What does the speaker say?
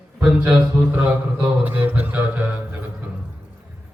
ಪಂಚಸೂತ್ರ ಕೃತೋ Vande Panchacharya Jagadguru.